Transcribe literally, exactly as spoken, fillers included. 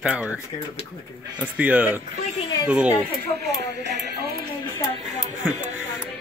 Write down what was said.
Power. I'm scared of the clicking. That's the, uh, the clicking is the little the control board that all mixed up.